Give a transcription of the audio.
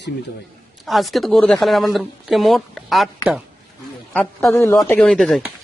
সীমিত ভাই। আজকে তো গরু দেখালেন আমাদেরকে মোট 8টা। 8টা যদি লটে কেউ নিতে চাই?